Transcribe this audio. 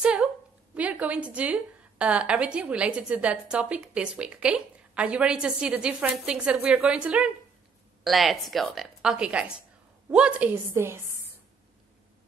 So we are going to do everything related to that topic this week, okay? Are you ready to see the different things that we are going to learn? Let's go then. Okay, guys, what is this?